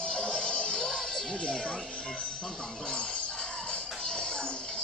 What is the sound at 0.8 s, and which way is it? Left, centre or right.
Music, centre.